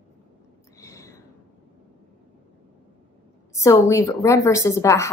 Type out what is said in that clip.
So we've read verses about